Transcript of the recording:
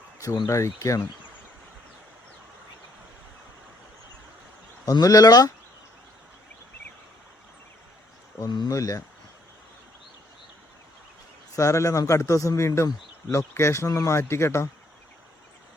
ചൂണ്ട അഴിക്കുകയാണ്. ഒന്നുമില്ലല്ലോടാ, ഒന്നുമില്ല. സാറല്ല, നമുക്ക് അടുത്ത ദിവസം വീണ്ടും ലൊക്കേഷൻ ഒന്ന് മാറ്റി കേട്ടോ.